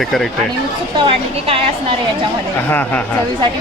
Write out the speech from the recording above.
Correct आहे. आणि उत्सुकता वाढली की काय असणार आहे याच्यामध्ये. हां हां हां चवीसाठी.